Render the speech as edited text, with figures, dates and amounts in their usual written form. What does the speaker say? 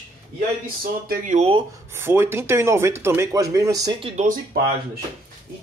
E a edição anterior foi R$ 31,90 também, com as mesmas 112 páginas.